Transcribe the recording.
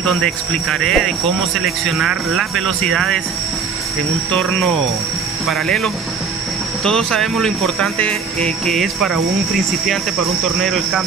Donde explicaré de cómo seleccionar las velocidades en un torno paralelo. Todos sabemos lo importante que es para un principiante, para un tornero, el cambio.